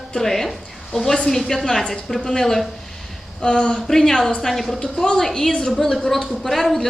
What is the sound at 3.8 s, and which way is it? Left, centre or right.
A woman's voice, centre.